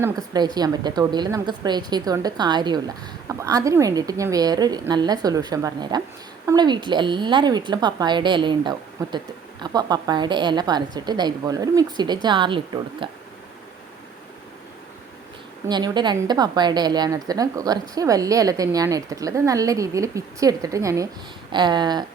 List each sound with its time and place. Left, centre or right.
0.0 s a woman's voice: centre
15.6 s a woman's voice: centre